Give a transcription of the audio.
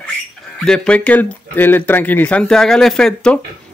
Después que el tranquilizante haga el efecto,